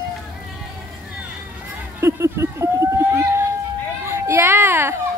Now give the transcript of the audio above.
Ya.